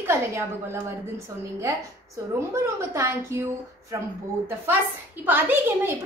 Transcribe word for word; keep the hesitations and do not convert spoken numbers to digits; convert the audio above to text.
கால ஞாபகம்லாம் வருதுன்னு சொன்னீங்க. ஸோ ரொம்ப ரொம்ப thank you from both of us. இப்போ அதே கேமை எப்படி